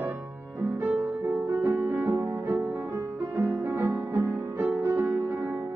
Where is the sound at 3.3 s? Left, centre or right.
Right.